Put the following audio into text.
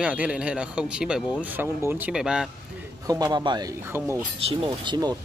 Hàng thì liên hệ là 0974 644 973 0337 01 91 91.